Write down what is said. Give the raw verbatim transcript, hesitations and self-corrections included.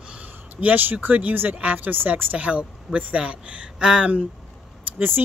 Yes, you could use it after sex to help with that. Um, the